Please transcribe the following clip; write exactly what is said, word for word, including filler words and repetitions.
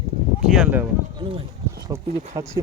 কি আনলে আবার? সব কিছু খাচ্ছি।